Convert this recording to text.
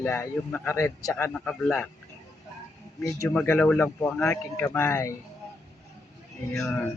Yung naka-red tsaka naka-black. Medyo magalaw lang po ang aking kamay. Ayun.